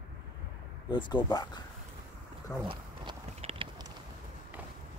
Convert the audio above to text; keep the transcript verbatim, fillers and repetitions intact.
Let's go back. Come on.